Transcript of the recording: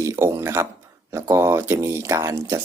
องค์นะครับ แล้วก็จะมีการจัด